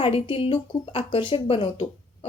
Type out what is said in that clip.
साडीतील look खूप आकर्षक बनवतो.